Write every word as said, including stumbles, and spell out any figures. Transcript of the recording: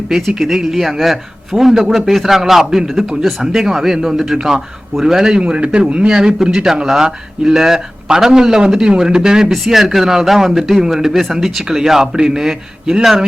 பேசிக்கதே இல்லையாங்க. ஃபோனில் கூட பேசுகிறாங்களா அப்படின்றது கொஞ்சம் சந்தேகமாகவே இருந்து வந்துட்டு இருக்கான். ஒருவேளை இவங்க ரெண்டு பேர் உண்மையாகவே பிரிஞ்சிட்டாங்களா, இல்லை படங்களில் வந்துட்டு இவங்க ரெண்டு பேருமே பிஸியாக இருக்கிறதுனால தான் வந்துட்டு இவங்க ரெண்டு பேர் சந்திச்சுக்கலையா அப்படின்னு எல்லாருமே.